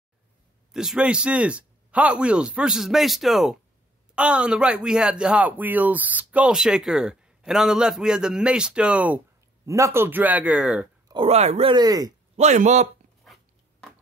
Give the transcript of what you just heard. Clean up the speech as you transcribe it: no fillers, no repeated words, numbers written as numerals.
This race is Hot Wheels versus Maisto. On the right, we have the Hot Wheels Skull Shaker. And on the left, we have the Maisto Knuckle Dragger. All right, ready? Line them up.